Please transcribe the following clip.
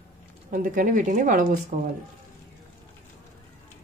అందుకని వీటిని వడబోసుకోవాలి.